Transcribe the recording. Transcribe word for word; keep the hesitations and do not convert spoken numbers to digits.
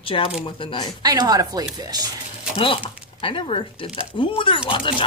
Jab them with a knife. I know how to fillet fish. Huh. I never did that. Ooh, there's lots of